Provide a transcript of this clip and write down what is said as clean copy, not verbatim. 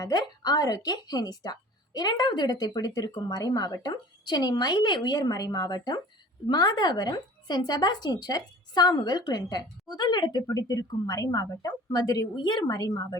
நகர் ஆரோக்கிய ஹெனிஸ்டா. இரண்டாவது இடத்தை பிடித்திருக்கும் மறை மாவட்டம் சென்னை மயிலை உயர் மறை மாவட்டம் Madhavaram Saint Sebastian church Samuel Clinton. முதலிடத்தை பிடித்திருக்கும் மறை மாவட்டம் மதுரை உயர் மறை மாவட்டம்.